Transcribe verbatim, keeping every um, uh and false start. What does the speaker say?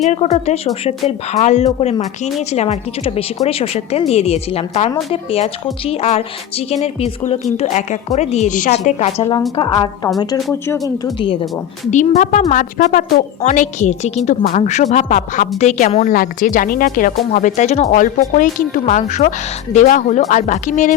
তেলের কৌটোতে সর্ষের তেল ভালো করে মাখিয়ে নিয়েছিলাম আর কিছুটা বেশি করে সর্ষের তেল দিয়ে দিয়েছিলাম। তার মধ্যে পেঁয়াজ কুচি আর চিকেনের পিসগুলো কিন্তু এক এক করে দিয়ে দিচ্ছি, সাথে কাঁচা লঙ্কা আর টমেটোর কুচিও কিন্তু দিয়ে দেবো। ডিম ভাপা, মাছ ভাপা তো অনেক খেয়েছি, কিন্তু মাংস ভাপা ভাবতে কেমন লাগছে জানি না কীরকম হবে, তাই জন্য অল্প করেই কিন্তু মাংস দেওয়া হলো। আর বাকি মেরে।